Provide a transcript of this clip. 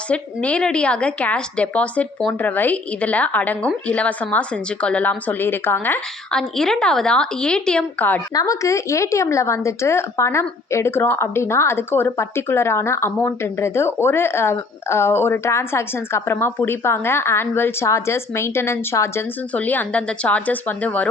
நேரடியாக cash deposit போன்றவை இதில் அடங்கும், இலவசமாக செஞ்சு கொள்ளலாம் சொல்லியிருக்காங்க. அண்ட் இரண்டாவதாக ஏடிஎம் கார்டு. நமக்கு ஏடிஎம்மில் வந்துட்டு பணம் எடுக்கிறோம் அப்படின்னா அதுக்கு ஒரு பர்டிகுலரான அமௌண்ட்டுன்றது ஒரு டிரான்சாக்ஷன்ஸ்க்கு அப்புறமா பிடிப்பாங்க. Annual charges, maintenance சார்ஜஸ்ன்னு சொல்லி அந்தந்த சார்ஜஸ் வந்து வரும்.